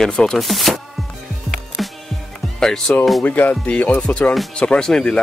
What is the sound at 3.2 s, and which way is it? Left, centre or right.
Speech, left.